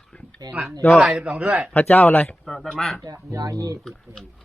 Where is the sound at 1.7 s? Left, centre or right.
Left.